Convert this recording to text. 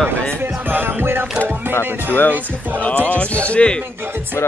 Up, man? Poppin' 2 L's. Oh shit. What up?